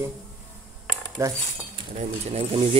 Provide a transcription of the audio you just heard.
Đây, ở đây mình sẽ lấy cái miếng.